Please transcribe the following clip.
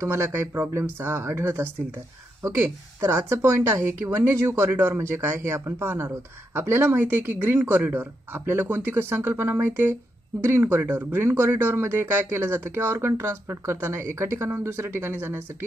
तुम्हाला काही प्रॉब्लेम्स आढळत असतील तर. ओके, तर आजचा पॉईंट आहे की वन्यजीव कॉरिडॉर म्हणजे काय हे आपण पाहणार आहोत. आपल्याला माहिती आहे की ग्रीन कॉरिडॉर, आपल्याला कोणती संकल्पना माहिती आहे? Green corridor. Green कॉरिडॉरमध्ये काय केलं जातं की ऑर्गन ट्रान्सप्लांट करताना एका ठिकाणाहून दुसऱ्या ठिकाणी जाण्यासाठी.